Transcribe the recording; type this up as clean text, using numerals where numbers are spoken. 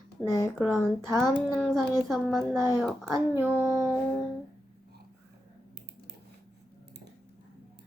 네, 그럼 다음 영상에서 만나요. 안녕.